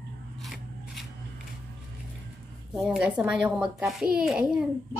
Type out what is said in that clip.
So, ayan guys, samahan niyo ako magkape. Ayan.